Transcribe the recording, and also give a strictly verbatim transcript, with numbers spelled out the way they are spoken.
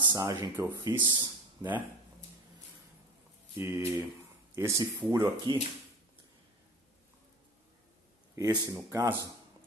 Massagem que eu fiz, né? E esse furo aqui, esse no caso,